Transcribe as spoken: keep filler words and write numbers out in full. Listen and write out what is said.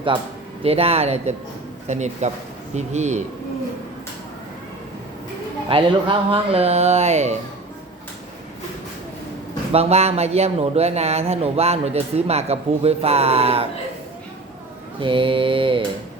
กับเจด้าเนี่ยจะสนิทกับพี่ๆ ไปเลยลูกเข้าห้องเลย ว่างๆมาเยี่ยมหนูด้วยนะ ถ้าหนูว่างหนูจะซื้อหมากกับปูไปฝาก โอเค